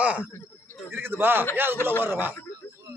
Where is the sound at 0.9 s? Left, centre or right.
Right.